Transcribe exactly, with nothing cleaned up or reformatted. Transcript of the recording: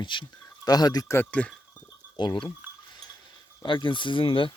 İçin daha dikkatli olurum. Lakin sizin de.